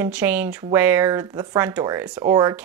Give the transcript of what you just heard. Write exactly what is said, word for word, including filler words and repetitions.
Can change where the front door is, or